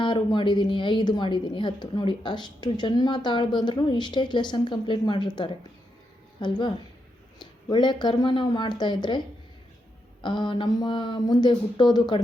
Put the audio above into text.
6 ಮಾಡಿದ್ದೀನಿ, 5 ಮಾಡಿದ್ದೀನಿ, 10. ನೋಡಿ, ಅಷ್ಟು ಜನ್ಮ ತಾಳು ಬಂದ್ರೂ ಇಷ್ಟೇ ಲೆಸನ್ ಕಂಪ್ಲೀಟ್ ಮಾಡಿರ್ತಾರೆ ಅಲ್ವಾ? ಒಳ್ಳೆಯ ಕರ್ಮ ನಾವು ಮಾಡ್ತಾಯಿದ್ರೆ ನಮ್ಮ ಮುಂದೆ ಹುಟ್ಟೋದು ಕಡಿಮೆ.